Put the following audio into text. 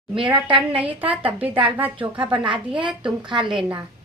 मेरा टर्न नहीं था तब भी दाल भात चोखा बना दिए है, तुम खा लेना।